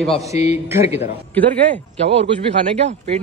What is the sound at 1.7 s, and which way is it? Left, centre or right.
Speech, right.